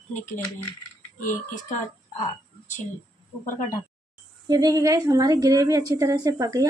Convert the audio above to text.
निकले नहीं। ये इसका छिल ऊपर का ढक। ये देखिए गाइस, हमारी ग्रेवी अच्छी तरह से पक गई है।